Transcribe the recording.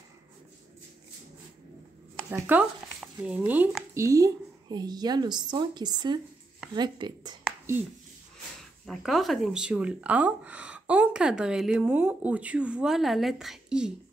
D'accord? يعني I هي le son qui se répète. I. D'accord? غادي نمشيو ل A. Encadrer les mots où tu vois la lettre I.